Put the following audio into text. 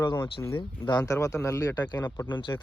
రోగం వచ్చింది. దాని తర్వాత నల్లి అటాక్ అయినప్పటి నుంచి అయితే.